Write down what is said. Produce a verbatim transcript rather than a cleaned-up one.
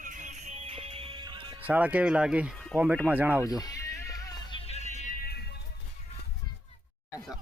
શાળા કેવી લાગી કોમેન્ટમાં જણાવજો.